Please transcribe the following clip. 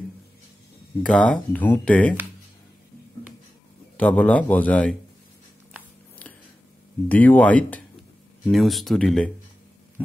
গা ধুওঁতে তবলা বজায়। ডি ৱাইত নিউজটো দিলে।